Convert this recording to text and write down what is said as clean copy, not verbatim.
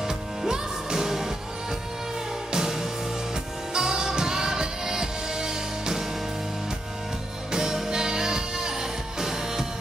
Rusty land, on my land.